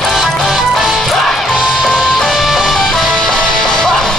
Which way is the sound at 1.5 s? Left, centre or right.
Centre.